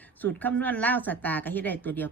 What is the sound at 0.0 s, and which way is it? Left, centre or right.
Speech, centre.